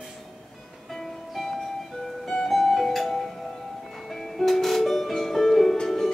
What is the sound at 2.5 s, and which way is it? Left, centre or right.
Music, centre.